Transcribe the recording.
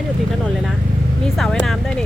อยู่ติดถนนเลยนะ มีสระว่ายน้ำด้วยนี่